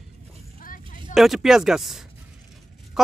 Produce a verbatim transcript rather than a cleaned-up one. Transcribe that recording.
এ হচ্ছে পেঁয়াজ গাছ।